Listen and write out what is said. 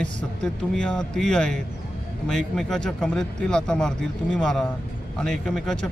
सत्तेत तुम्ही आहात, तेही आहेत, मग एकमेकाच्या कमरेत ते लाता मारतील, तुम्ही मारा आणि एकमेकाच्या.